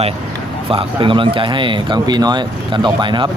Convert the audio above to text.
ฝากเป็นกำลังใจให้กังปีน้อยกันต่อไปนะครับ